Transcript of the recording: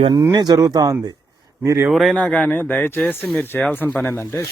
ఇవన్నీ జరుగుతూ ఉంది. మీరు ఎవరైనా కానీ దయచేసి మీరు చేయాల్సిన పని ఏంటంటే,